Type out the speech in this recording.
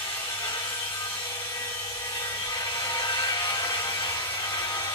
(no speech)